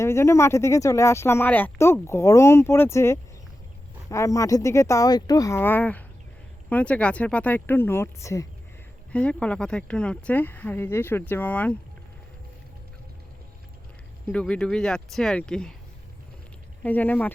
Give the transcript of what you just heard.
ওই জন্য মাঠের দিকে চলে আসলাম। আর এত গরম পড়েছে, আর মাঠের দিকে তাও একটু হাওয়া, মনে হচ্ছে গাছের পাতা একটু নড়ছে, এই যে কলা পাতা একটু নড়ছে, আর এই যে সূর্য মামান ডুবি ডুবি যাচ্ছে আর কি। এই জন্য মাঠে।